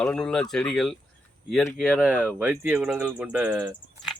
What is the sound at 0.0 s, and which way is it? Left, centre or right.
Speech, centre.